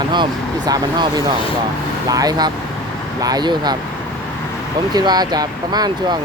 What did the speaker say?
านเฮาอีสานบ้านเฮาพี่น้องก็หลายครับ หลายอยู่ครับ ผมคิดว่าจะประมาณช่วง